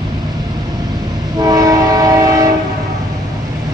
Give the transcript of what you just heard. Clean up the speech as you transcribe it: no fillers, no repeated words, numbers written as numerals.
(no speech)